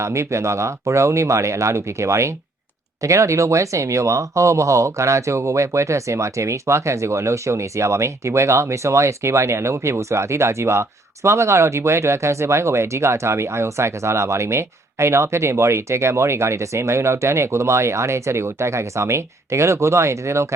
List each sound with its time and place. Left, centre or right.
0.0 s speech: right